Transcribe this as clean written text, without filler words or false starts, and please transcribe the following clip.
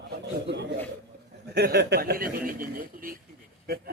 பள்ளியில சொல்லி செஞ்சு.